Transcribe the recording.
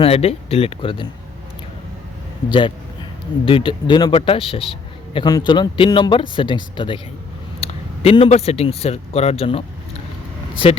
ID delete করে দিন। Z দুই নম্বরটা শেষ। এখন চলুন 3 নম্বর সেটিংসটা দেখাই। 3 নম্বর সেটিংস করার জন্য।